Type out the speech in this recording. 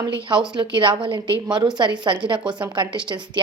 Family హౌస్లోకి రావాలంటే మరోసారి సంజన కోసం కంటెస్టెంట్స్.